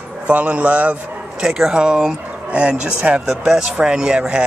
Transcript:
Fall in love, take her home, and just have the best friend you ever had.